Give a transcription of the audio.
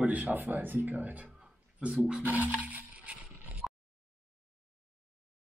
Ob ich das schaffe, weiß ich gar nicht. Versuch's mal.